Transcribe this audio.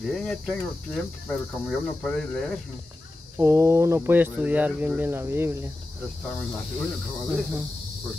Bien, ya tengo tiempo, pero como yo no puedo leer. Oh, no puede estudiar bien bien la Biblia. Estamos en ayuno, como dicen.